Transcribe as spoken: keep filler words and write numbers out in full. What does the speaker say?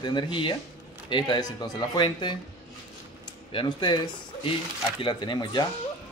De energía. Esta es entonces la fuente. Vean ustedes. Y aquí la tenemos ya.